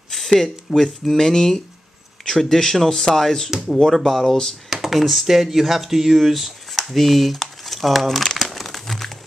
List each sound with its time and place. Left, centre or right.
0.1 s a sound: centre
0.7 s speech: centre
1.1 s speech: centre
3.4 s speech: centre
4.0 s speech: centre
8.4 s crumpling: centre